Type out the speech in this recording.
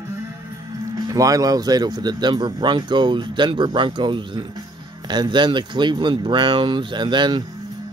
Lyle Alzado for the Denver Broncos, and then the Cleveland Browns, and then